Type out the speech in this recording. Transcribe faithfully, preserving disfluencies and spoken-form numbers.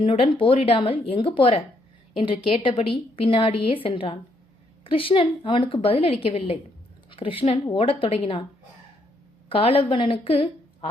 என்னுடன் போரிடாமல் எங்கு போற என்று கேட்டபடி பின்னாடியே சென்றான். கிருஷ்ணன் அவனுக்கு பதிலளிக்கவில்லை. கிருஷ்ணன் ஓடத் தொடங்கினான். காலவனனுக்கு.